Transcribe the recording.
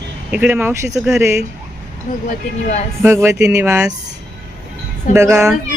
इकडे मावशीचं घर आहे. भगवती निवास. भगवती निवास बघा.